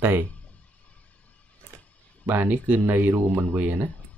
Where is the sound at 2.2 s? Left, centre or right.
Right.